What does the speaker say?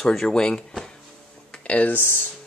Towards your wing. As